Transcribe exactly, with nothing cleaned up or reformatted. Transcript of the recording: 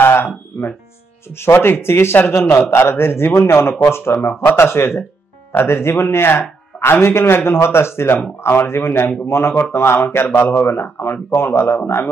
সঠিক চিকিৎসার জন্য তাদের জীবন নিয়ে অনেক কষ্ট, হতাশ হয়ে যায় তাদের জীবন নিয়ে। আমি কেন একজন হতাশ ছিলাম আমার জীবন নিয়ে, আমি মনে করতাম আমার কি আর ভালো হবে না, আমার কি কমর ভালো হবে না। আমি।